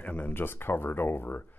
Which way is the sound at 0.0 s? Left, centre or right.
Left.